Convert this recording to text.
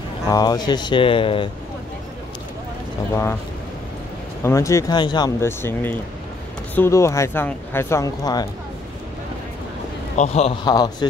好，谢谢。走吧，我们去看一下我们的行李，速度还算快。哦，好，谢。